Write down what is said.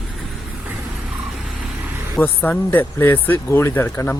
Sunday place ಗೋಳಿತಡ್ಕ. ನಮ್ಮ.